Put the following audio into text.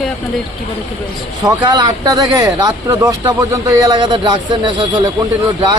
আপনাদের কি পদক্ষেপ রয়েছে? সকাল 8টা থেকে রাত্র 10টা পর্যন্ত এই এলাকাতে ড্রাগসের নেশা চলে, কন্টিনিউ ড্রাগস।